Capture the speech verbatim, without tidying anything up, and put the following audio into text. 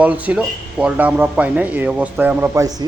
Call ছিল, কলটা আমরা পাই নাই, এই অবস্থায় আমরা পাইছি।